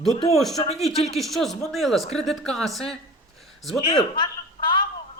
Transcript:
До того, що мені тільки що дзвонила з кредиткаси. Дзвонив. Вашу справу.